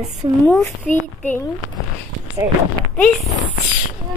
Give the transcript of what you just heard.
Smoothie thing. So this.